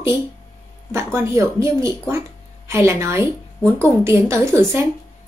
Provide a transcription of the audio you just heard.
Đi. Vạn Quan Hiểu nghiêm nghị quát, hay là nói muốn cùng tiến tới thử xem.